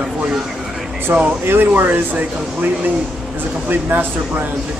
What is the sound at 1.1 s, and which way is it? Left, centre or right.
Speech, right.